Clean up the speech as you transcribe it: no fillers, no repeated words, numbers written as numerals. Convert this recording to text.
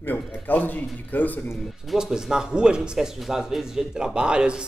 Meu, é causa de câncer no... São duas coisas. Na rua a gente esquece de usar, às vezes, dia de trabalho, às vezes.